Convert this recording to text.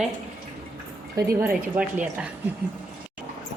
कधी भरायची बाटली आता?